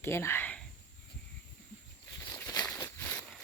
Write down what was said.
ကဲလီၤ.